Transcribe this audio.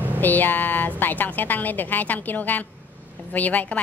Thì tải trọng sẽ tăng lên được 200 kg. Vì vậy các bạn.